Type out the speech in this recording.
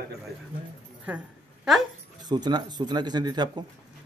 हाँ। सूचना किसने दी थी आपको?